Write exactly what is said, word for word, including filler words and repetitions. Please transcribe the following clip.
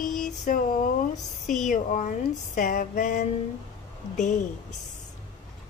So, see you on seven days.